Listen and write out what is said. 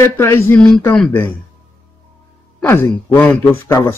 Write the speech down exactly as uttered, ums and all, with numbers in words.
Atrás de mim também. Mas enquanto eu ficava